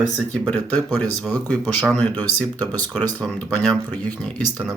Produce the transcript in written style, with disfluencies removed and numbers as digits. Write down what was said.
Святі брати, поряд з великою пошаною до осіб та безкорисливим дбанням про їхнє істинне.